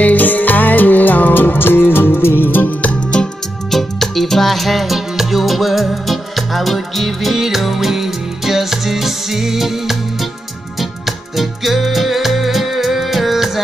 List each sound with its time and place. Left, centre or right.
0.0 s music: left
3.7 s music: centre